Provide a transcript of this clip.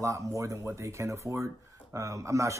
Lot more than what they can afford. I'm not sure.